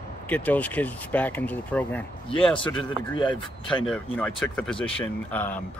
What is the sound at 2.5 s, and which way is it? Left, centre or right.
Speech, centre.